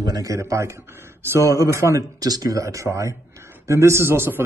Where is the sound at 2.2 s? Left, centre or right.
Right.